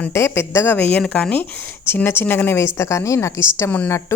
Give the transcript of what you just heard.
అంటే పెద్దగా వేయను కానీ చిన్న చిన్నగానే వేస్తా, కానీ నాకు ఇష్టం ఉన్నట్టు.